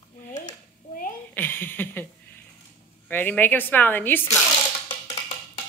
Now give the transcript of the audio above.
Wait, wait. Ready? Make him smile, and then you smile.